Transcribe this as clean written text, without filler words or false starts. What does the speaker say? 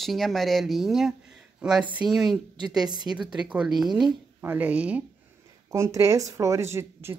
Amarelinha, lacinho de tecido tricoline, olha aí, com 3 flores de